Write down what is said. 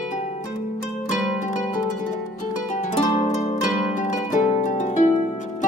(no speech)